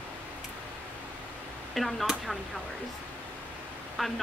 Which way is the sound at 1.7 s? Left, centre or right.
Centre.